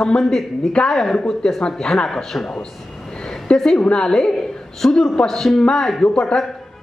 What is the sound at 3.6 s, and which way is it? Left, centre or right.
A woman's voice, centre.